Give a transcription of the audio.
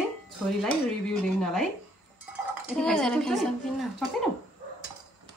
छोरीलाई रिभ्यू लिनलाई। यति खाइसक्छौ? सक्दिनँ। सक्दैनौ?